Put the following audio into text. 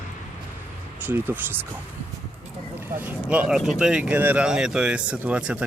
Czyli to wszystko. No a tutaj generalnie to jest sytuacja taka.